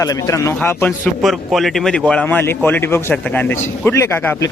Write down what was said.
आला मित्रांनो, हा पण सुपर क्वालिटीमध्ये गोळा माल आहे. क्वालिटी बघू शकता कांद्याची. कुठले काका आपले?